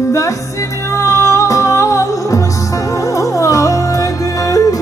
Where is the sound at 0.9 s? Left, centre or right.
Left.